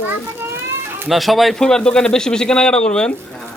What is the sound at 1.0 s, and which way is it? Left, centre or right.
Speech, centre.